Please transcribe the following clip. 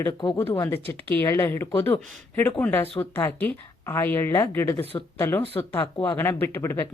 ಗಿಡಕ್ಕೆ ಹೋಗೋದು, ಒಂದು ಚಿಟ್ಕಿ ಎಳ್ಳು ಹಿಡ್ಕೋದು, ಹಿಡ್ಕೊಂಡು ಸುತ್ತ ಹಾಕಿ ಆ ಎಳ್ಳ ಗಿಡದ ಸುತ್ತಲೂ ಸುತ್ತ ಹಾಕುವಾಗನ ಬಿಟ್ಟು ಬಿಡ್ಬೇಕು.